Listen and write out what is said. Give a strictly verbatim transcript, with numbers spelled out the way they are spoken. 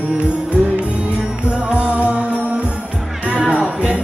Người. อ้าวเปลี่ยน.